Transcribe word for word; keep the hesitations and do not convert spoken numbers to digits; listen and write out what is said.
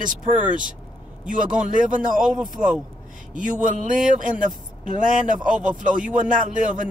Is purged. You are gonna live in the overflow. You will live in the land of overflow. You will not live in